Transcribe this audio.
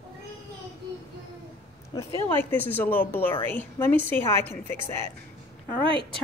I feel like this is a little blurry. Let me see how I can fix that. All right,